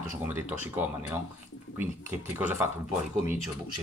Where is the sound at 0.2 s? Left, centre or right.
Centre.